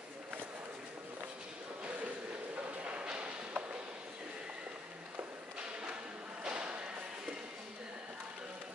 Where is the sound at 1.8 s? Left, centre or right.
Right.